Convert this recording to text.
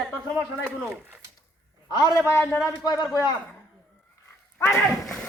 তোর সমস্যা নাই কোনো। আরে ভাই, আপনারা আমি কয়বার কইয়াম? আরে।